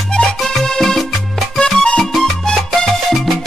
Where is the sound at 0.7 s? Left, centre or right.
Centre.